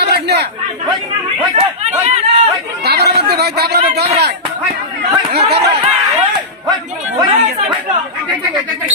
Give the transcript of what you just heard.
দাবরা ভাই, দাবরা দাবরা। হ্যাঁ, দাবরা।